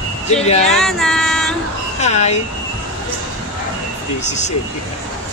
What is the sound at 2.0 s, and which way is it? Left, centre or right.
Speech, centre.